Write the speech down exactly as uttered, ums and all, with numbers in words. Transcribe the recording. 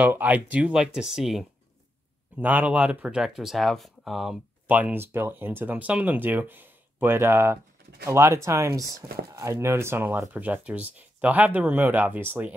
So I do like to see, not a lot of projectors have um, buttons built into them. Some of them do, but uh, a lot of times I notice on a lot of projectors, they'll have the remote, obviously.